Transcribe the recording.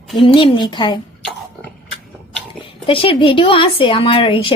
এমনি এমনি খায়। তা সে ভিডিও আছে আমার।